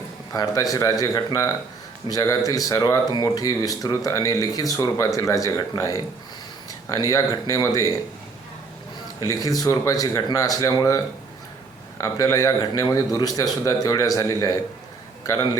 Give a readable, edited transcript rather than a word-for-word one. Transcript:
भारताची राज्यघटना जगातील सर्वात मोठी, विस्तृत आणि लिखित स्वरूपातील राज्यघटना आहे आणि या घटनेमध्ये लिखित स्वरूपाची घटना असल्यामुळं आपल्याला या घटनेमध्ये दुरुस्त्यासुद्धा तेवढ्या झालेल्या आहेत, कारण.